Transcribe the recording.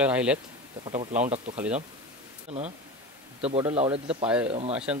राहिल्यात, तर फटाफट लावून टाकतो खाली जाऊन ना. तिथं बॉर्डर लावल्या, तिथं पाय माशांचा.